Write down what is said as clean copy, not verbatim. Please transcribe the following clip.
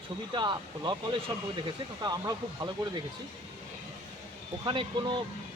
ছবিটা law college সম্পর্কে দেখেছে, তথা আমরাও খুব ভালো করে দেখেছি। ওখানে কোনো